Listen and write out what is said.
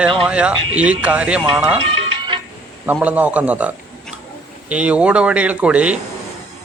ഈ കാര്യമാണ് നമ്മൾ നോക്കുന്നത്. ഈ ഊടുവഴിയിൽ കൂടി.